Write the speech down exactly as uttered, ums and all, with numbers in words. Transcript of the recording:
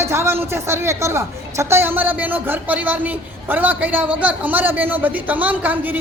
જવાનું છે સર્વે કરવા, છતાંય અમારા બહેનો ઘર પરિવારની પરવા કર્યા વગર અમારા બહેનો બધી તમામ કામગીરી.